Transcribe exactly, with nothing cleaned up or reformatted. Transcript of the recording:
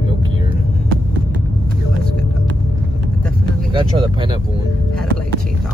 Milkier. It was good though. I definitely We gotta try the pineapple one. Had to like change.